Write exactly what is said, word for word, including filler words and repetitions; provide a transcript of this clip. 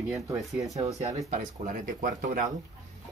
De ciencias sociales para escolares de cuarto grado.